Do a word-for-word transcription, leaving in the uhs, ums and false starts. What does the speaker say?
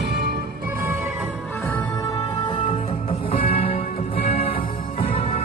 (no speech)